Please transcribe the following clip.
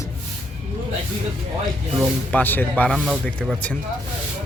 এবং পাশের বারান্দাও দেখতে পাচ্ছেন।